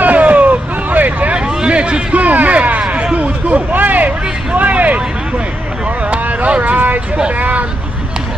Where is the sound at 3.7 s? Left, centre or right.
Right.